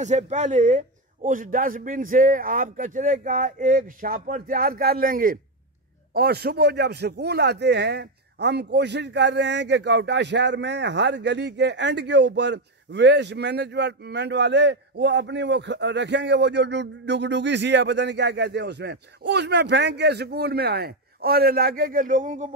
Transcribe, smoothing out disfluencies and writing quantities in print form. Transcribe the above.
से पहले उस डस्टबिन से आप कचरे का एक शापर तैयार कर लेंगे। और सुबह जब स्कूल आते हैं, हम कोशिश कर रहे हैं कि कहूटा शहर में हर गली के एंड के ऊपर वेस्ट मैनेजमेंट वाले वो अपनी वो रखेंगे, वो जो डुगडुगी सी है, पता नहीं क्या कहते हैं उसमें फेंक के स्कूल में आए और इलाके के लोगों को।